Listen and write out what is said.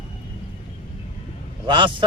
రాష్ట్ర.